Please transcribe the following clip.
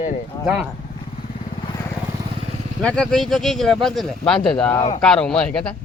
હા, નકર તો ઈ તો કઈ ગયેલા બાંધી લે. બાંધે જ આ કારો મય કેતા.